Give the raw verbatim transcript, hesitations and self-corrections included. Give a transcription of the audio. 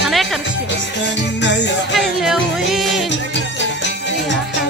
أنا karışıyor. استنى يا حلوين. يا.